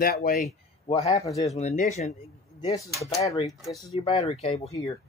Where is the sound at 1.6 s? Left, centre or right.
Left.